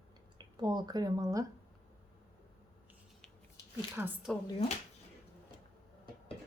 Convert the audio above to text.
Bol kremalı bir pasta oluyor.